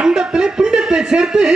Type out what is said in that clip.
அண்டத்திலே பிண்டத்தை சேர்த்து.